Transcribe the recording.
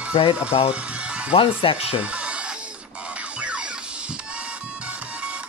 Played about one section.